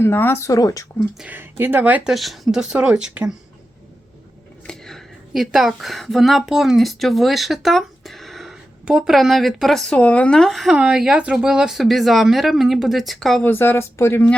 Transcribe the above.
На сорочку. І давайте ж до сорочки. І так, вона повністю вишита, попрана, відпрасована. Я зробила собі заміри. Мені буде цікаво зараз порівняти.